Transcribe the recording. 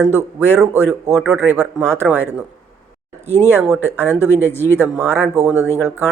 അനന്തു വെറും ഒരു auto driver മാത്രമായിരുന്നു. ഇനി അങ്ങോട്ട് അനന്തുവിന്റെ ജീവിതം മാറാൻ പോകുന്നത് നിങ്ങൾ.